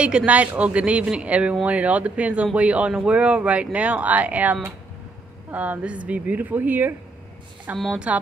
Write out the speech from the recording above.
Good night or good evening, everyone. It all depends on where you are in the world. Right now, I am, this is Be Beautiful here. I'm on top.